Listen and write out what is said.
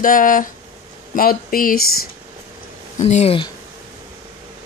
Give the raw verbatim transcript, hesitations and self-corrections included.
The mouthpiece. On here.